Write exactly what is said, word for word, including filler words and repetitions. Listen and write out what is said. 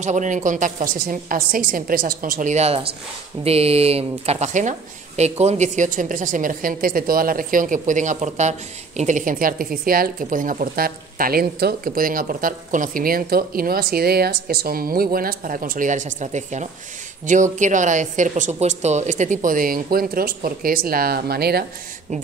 Vamos a poner en contacto a seis, a seis empresas consolidadas de Cartagena eh, con dieciocho empresas emergentes de toda la región que pueden aportar inteligencia artificial, que pueden aportar talento, que pueden aportar conocimiento y nuevas ideas que son muy buenas para consolidar esa estrategia, ¿no? Yo quiero agradecer, por supuesto, este tipo de encuentros porque es la manera